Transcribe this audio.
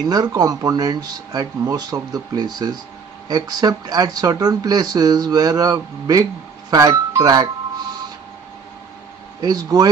Components at most of the places, except at certain places where a big fat tract is going.